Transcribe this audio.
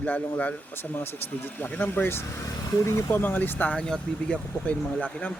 Lalong-lalo pa sa mga 6-digit lucky numbers. Kunin niyo po ang mga listahan niyo at bibigyan ko po kayo ng mga lucky numbers.